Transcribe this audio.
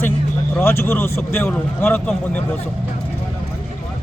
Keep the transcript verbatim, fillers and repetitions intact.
సింగ్, రాజ్గురు, సుఖ్దేవులు అమరత్వం పొందిన రోజు.